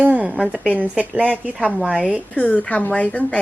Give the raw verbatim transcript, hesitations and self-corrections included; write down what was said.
ซึ่งมันจะเป็นเซตแรกที่ทำไว้ คือทำไว้ตั้งแต่